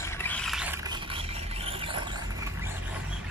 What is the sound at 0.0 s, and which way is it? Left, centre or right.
Mechanisms, centre.